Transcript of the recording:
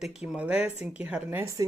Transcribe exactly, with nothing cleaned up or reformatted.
Такі малесенькі, гарнесенькі.